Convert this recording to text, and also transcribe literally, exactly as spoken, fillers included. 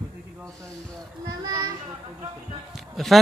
Öteki Galatasaraylı'da Efendim?